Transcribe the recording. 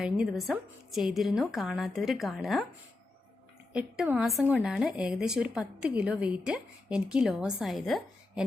കഴിഞ്ഞ ദിവസം ചെയ്തിരുന്നു, കാണാത്തവർ കാണുക. 8 മാസം കൊണ്ടാണ് ഏകദേശം ഒരു 10 കിലോ വെയിറ്റ് എനിക്ക് ലോസ് ആയത്.